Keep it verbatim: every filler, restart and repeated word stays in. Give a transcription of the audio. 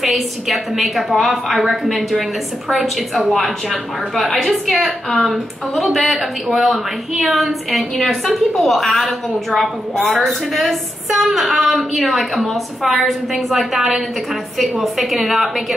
Face to get the makeup off, I recommend doing this approach. It's a lot gentler, but I just get um, a little bit of the oil in my hands, and you know, some people will add a little drop of water to this. Some, um, you know, like emulsifiers and things like that in it that kind of thick will thicken it up, make it